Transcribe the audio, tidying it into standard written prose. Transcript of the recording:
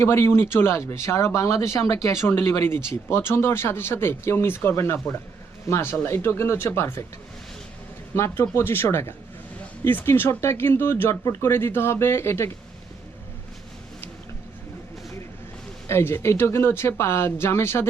একেবারে ইউনিক চলে আসবে। সারা বাংলাদেশে আমরা cash on delivery দিচ্ছি। পছন্দ হওয়ার সাথে সাথে কেউ মিস করবেন না প্রোডাক্ট। মাশাআল্লাহ, এটাও কিন্তু হচ্ছে পারফেক্ট, মাত্র 2500 টাকা। স্ক্রিনশটটা কিন্তু জটপট করে দিতে হবে। এটা এই যে এটাও কিন্তু হচ্ছে জামের সাথে।